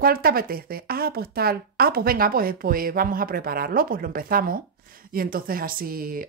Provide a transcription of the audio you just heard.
¿Cuál te apetece? Ah, pues tal. Ah, pues venga, pues vamos a prepararlo, pues lo empezamos. Y entonces así.